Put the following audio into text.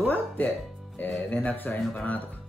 どうやって、連絡したらいいのかなとか。